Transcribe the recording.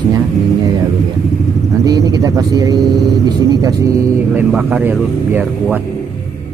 Ininya ya lur ya. Nanti ini kita kasih di sini, kasih lem bakar ya lur, biar kuat.